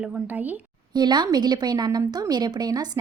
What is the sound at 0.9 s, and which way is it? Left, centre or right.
A woman's voice, right.